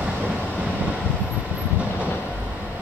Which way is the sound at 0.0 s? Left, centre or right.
Right.